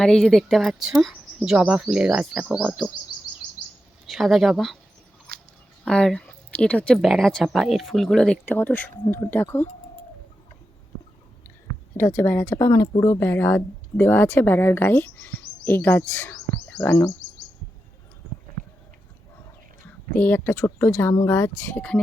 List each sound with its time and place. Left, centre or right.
0.0 s speech: centre
1.1 s speech: centre
4.1 s speech: centre
5.8 s speech: centre
6.9 s speech: centre
8.4 s speech: left
11.9 s speech: left
12.5 s speech: left
13.2 s speech: left
20.1 s speech: left
21.8 s speech: centre